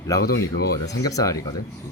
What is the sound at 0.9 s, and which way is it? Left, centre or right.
Speech, left.